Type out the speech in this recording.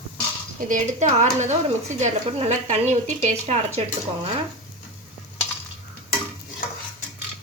இதை எடுத்து ஆறுனதும் ஒரு மிக்சி ஜாரில் போட்டு நல்லா தண்ணி ஊற்றி பேஸ்ட்டாக அரைச்சி எடுத்துக்கோங்க.